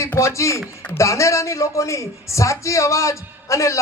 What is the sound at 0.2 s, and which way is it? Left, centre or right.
A man's voice, left.